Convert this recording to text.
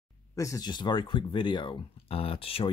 This is just a very quick video to show